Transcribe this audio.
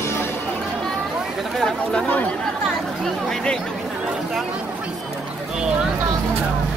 Kaya ulan mo. Hindi.